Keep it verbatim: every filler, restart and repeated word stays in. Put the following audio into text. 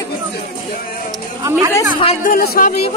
আমি তো সব সব।